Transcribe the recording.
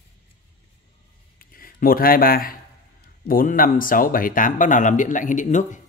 1 2 3 4 5 6 7 8. Bác nào làm điện lạnh hay điện nước?